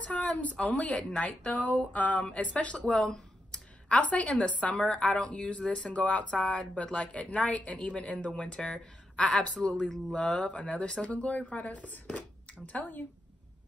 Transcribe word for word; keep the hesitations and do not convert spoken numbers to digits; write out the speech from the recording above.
Times only at night though, um, especially, well, I'll say in the summer, I don't use this and go outside, but like at night and even in the winter, I absolutely love another Soap and Glory product. I'm telling you.